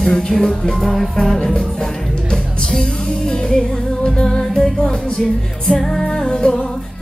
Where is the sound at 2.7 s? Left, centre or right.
Centre.